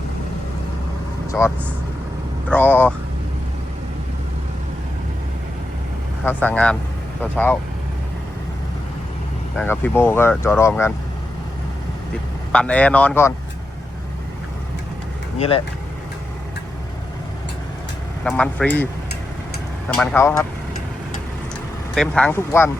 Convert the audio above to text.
จอด รอ เขาสั่งงานตอนเช้า นะครับพี่โมก็จอดรอเหมือนกัน ติดปั่นแอร์นอนก่อน นี่แหละ น้ำมันฟรี น้ำมันเขาครับ เต็มถังทุกวัน